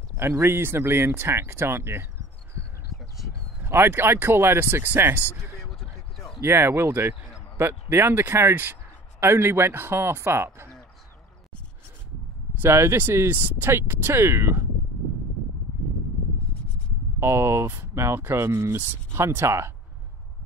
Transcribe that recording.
And reasonably intact, aren't you? I'd call that a success. Would you be able to pick it up? Yeah, will do. But the undercarriage only went half up. So this is take two of Malcolm's Hunter.